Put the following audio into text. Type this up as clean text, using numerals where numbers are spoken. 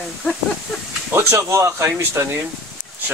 עוד שבוע החיים משתנים.